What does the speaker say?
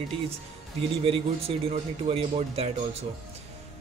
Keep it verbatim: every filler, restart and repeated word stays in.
Is really very good, so you do not need to worry about that also.